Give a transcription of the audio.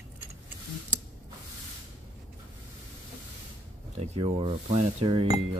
Take your planetary